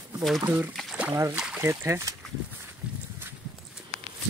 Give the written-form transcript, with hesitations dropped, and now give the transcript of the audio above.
बहुत दूर हमारा खेत है।